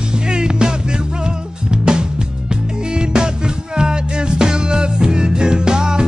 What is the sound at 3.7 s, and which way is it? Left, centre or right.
Music, right.